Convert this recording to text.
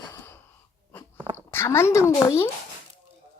다 만든 거임?